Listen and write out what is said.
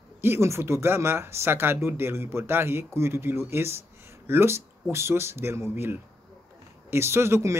Y un fotograma sacado del reportaje cuyo título es Los usos del móvil. Estos documentos.